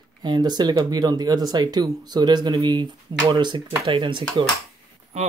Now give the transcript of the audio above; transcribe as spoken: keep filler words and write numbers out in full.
And the silica bead on the other side too, so it is gonna be water tight and secure.